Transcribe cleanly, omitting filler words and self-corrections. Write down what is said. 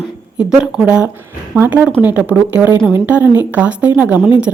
ఇద్దరు కూడా మాట్లాడుకునేటప్పుడు ఎవరైనా వింటారని కాస్తైనా గమనించరా?